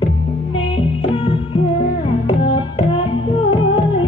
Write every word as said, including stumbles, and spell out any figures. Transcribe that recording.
Ning jagat.